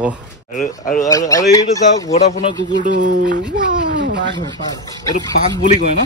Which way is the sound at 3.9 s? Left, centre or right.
Right.